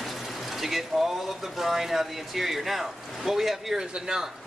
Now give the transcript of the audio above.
To get all of the brine out of the interior. Now, what we have here is a knot.